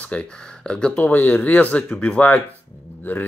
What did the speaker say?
готовой резать, убивать,